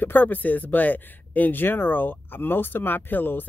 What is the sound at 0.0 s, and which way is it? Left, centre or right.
Speech, left.